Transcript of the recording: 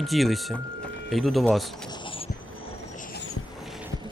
Ділися? Я йду до вас.